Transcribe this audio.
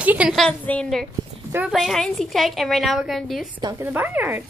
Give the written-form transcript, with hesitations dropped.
Cannot Xander. So we're playing hide and seek tag, and right now we're going to do Skunk in the Barnyard.